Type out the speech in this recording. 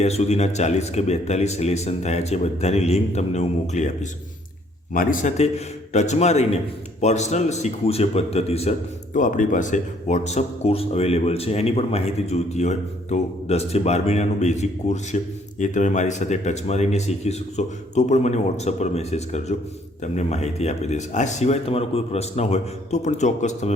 અત્યાર સુધીના 40 કે 42 લેસન થયા છે, બધાની લિંક તમને હું મોકલી આપીશ. મારી સાથે ટચમાં રહીને પર્સનલ શીખવું છે પદ્ધતિસર, તો આપણી પાસે WhatsApp course available છે. એની પણ માહિતી જોઈતી હોય તો 10થી 12 મહિનાનો બેઝિક કોર્સ છે, એ તમે મારી સાથે ટચમાં રહીને શીખી શકશો. તો પણ મને વોટ્સઅપ પર મેસેજ કરજો, તમને માહિતી આપી દઈશ. આ સિવાય તમારો કોઈ પ્રશ્ન હોય તો પણ ચોક્કસ તમે.